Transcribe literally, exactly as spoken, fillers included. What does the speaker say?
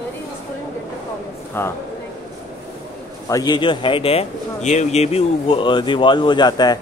Very useful in dental college. हाँ, और ये जो हेड है ये ये भी रिवॉल्व हो जाता है।